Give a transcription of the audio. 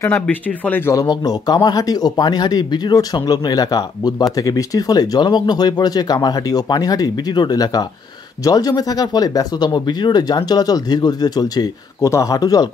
টানা বৃষ্টির ফলে জলমগ্ন কামারহাটি ও পানিহাটি বিটি রোড সংলগ্ন এলাকা। বুধবার থেকে বৃষ্টির ফলে জলমগ্ন হয়ে পড়েছে কামারহাটি ও পানিহাটি বিটি রোড এলাকা। জল জমে থাকার ফলে ব্যস্ততম বিটি রোডে যান চলাচল ধীর গতিতে চলছে। কোথাও হাঁটু জল।